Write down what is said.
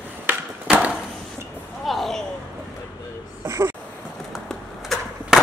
Oh, like this.